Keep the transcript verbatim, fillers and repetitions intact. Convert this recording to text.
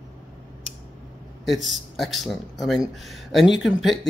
It's excellent. I mean, and you can pick